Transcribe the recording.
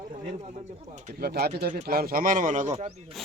ఇట్లా టాపీతోటి ఇట్లా సమానం అనగో.